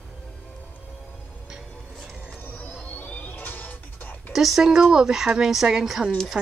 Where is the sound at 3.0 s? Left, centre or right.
Left.